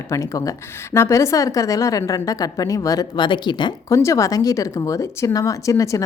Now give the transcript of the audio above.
பண்ணிக்கோங்க. நான் பெருசாக இருக்கிறதெல்லாம் ரெண்டு ரெண்டாக கட் பண்ணி வதக்கிட்டேன். கொஞ்சம் வதங்கிட்டு இருக்கும்போது சின்ன சின்ன.